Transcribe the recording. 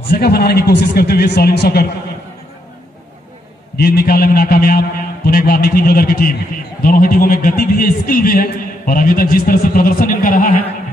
जगह बनाने की कोशिश करते हुए शाओलिन सॉकर गेंद निकालने में नाकामयाब। पुनः एक बार निखिल ब्रदर की टीम। दोनों ही टीमों में गति भी है, स्किल भी है और अभी तक जिस तरह से प्रदर्शन इनका रहा है।